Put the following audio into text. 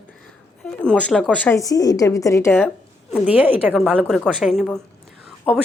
মশলা কষাইছি, এটার ভিতরে এটা দিয়ে এটা এখন ভালো করে কষাই নেব।